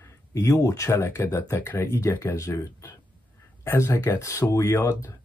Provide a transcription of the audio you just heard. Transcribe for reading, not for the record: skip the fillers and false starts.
jó cselekedetekre igyekezőt. Ezeket szóljad.